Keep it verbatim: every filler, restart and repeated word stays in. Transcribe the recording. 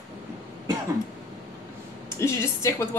You should just stick with what.